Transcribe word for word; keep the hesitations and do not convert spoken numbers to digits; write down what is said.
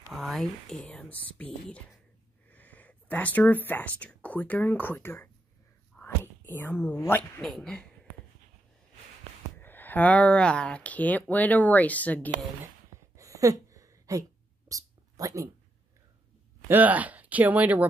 I am speed. Faster and faster, quicker and quicker. I am lightning. Alright, I can't wait to race again. Hey, psst, lightning. Ugh, can't wait to